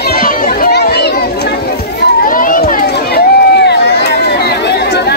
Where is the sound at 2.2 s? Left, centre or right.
Left.